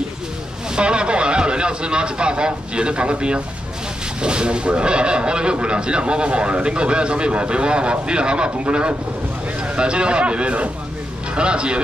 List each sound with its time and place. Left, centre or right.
0.7 s speech: right